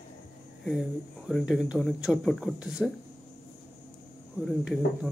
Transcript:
হরিণটা কিন্তু অনেক ছটফট করতেছে, হরিণটা কিন্তু।